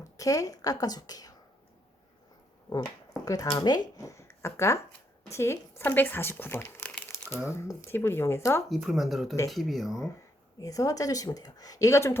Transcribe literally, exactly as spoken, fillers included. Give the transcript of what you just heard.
이렇게 깎아줄게요. 음, 그 다음에 아까 팁 삼백사십구 번 아까 팁을 이용해서 잎을 만들었던 네. 팁이요. 해서 짜주시면 돼요. 얘가 좀 더.